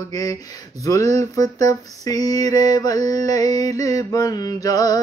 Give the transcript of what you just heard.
जुल्फ तफसीर वल्लैल बन।